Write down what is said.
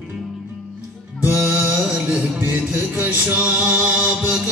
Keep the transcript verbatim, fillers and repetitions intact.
በልቤ ትከሻ።